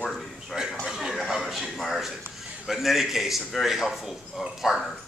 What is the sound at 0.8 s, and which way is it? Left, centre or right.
A man's voice, centre.